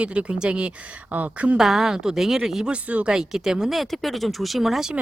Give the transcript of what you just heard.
들이 굉장히 금방 또 냉해를 입을 수가 있기 때문에 특별히 좀 조심을 하시면.